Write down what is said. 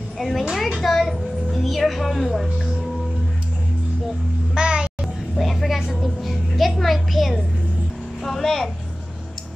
And when you're done, do your homework. Okay, bye. Wait, I forgot something. Get my pill. Oh man.